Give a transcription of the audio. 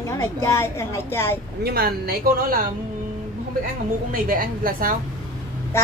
Nhỏ này chay, thằng này chay. Nhưng mà nãy cô nói là không biết ăn mà mua con này về ăn là sao?